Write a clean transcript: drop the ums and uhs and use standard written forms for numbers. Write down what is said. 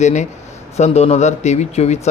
देणे, सन 2023-24चा.